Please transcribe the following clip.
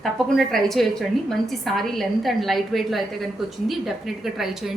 తప్పకుండా ట్రై చేయొచ్చండి. మంచి sorry length and light వెయిట్లో అయితే కనుక వచ్చింది. డెఫినెట్గా ట్రై చేయండి.